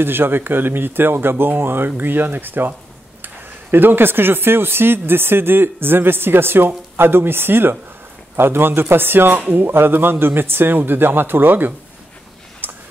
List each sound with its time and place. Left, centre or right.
0.0 s speech: right
3.7 s speech: right
12.6 s a sound: right